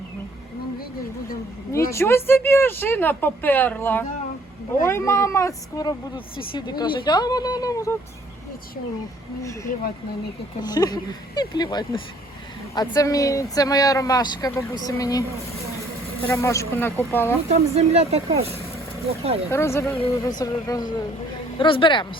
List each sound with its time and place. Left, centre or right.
1.9 s speech: centre
10.6 s speech: centre
16.2 s speech: centre
17.5 s speech: right
19.5 s speech: centre